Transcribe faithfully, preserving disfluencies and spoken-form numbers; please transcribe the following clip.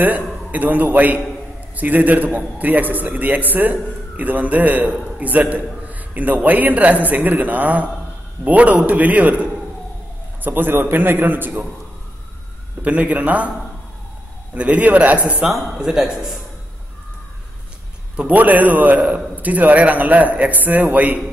இது வந்து ஒய். இது இது எடுத்துப்போம் த்ரீ ஆக்சிஸ்ல. இது எக்ஸ், இது வந்து இசட். இந்த ஒய் என்ற ஆக்சிஸ் எங்க இருக்குன்னா போர்டை விட்டு வெளியே வருது. சப்போஸ் இதுல ஒரு பென் வைக்கிறேன்னு வச்சுக்கோ, பென் வைக்கிறேன்னா இந்த வெளியே வர ஆக்சிஸ் தான் இசட் ஆக்சிஸ். இப்போ போர்டில் எழுது டீச்சர் வரைகிறாங்கல்ல எக்ஸ் ஒய்.